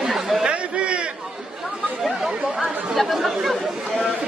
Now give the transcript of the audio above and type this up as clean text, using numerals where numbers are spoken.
David!